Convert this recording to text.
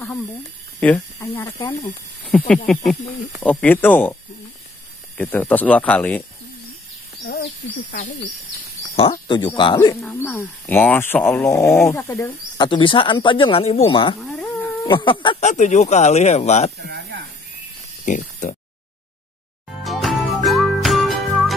Ambung. Ya. Anyar keneh. Oh gitu. Gitu, tos 2 kali. Oh, 7 kali. Hah? 7 kali? Nama. Masya Allah. Atuh bisaan pajengan ibu mah. 7 kali hebat. Gitu.